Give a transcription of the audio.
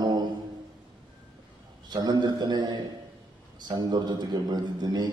ನಾನು ಸಣ್ಣಂದಿರ್ತಾನೆ ಸಂಘದವ್ರ ಜೊತೆಗೆ ಬೆಳೆದಿದ್ದೀನಿ.